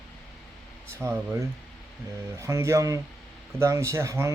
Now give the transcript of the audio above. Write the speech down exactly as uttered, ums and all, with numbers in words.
사업을 환경 그 당시에 환.